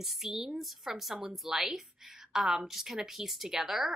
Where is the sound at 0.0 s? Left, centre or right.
Centre.